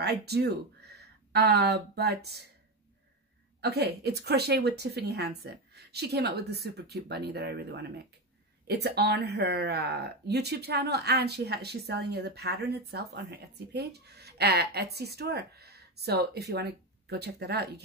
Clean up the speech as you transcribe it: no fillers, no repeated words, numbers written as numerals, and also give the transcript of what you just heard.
I do. But okay, it's Crochet with Tiffany Hanssen. She came up with the super cute bunny that I really want to make. It's on her YouTube channel, and she's selling the pattern itself on her Etsy page, Etsy store. So if you want to go check that out, you can.